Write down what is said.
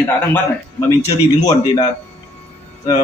Hiện tại đang mất này mà mình chưa tìm cái nguồn thì là.